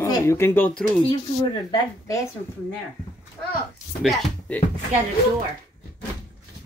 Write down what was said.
Oh, you can go through. So you can go to the bathroom from there. Oh, It's got a door.